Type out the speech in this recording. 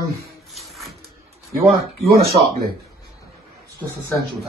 You want a sharp blade. It's just essential to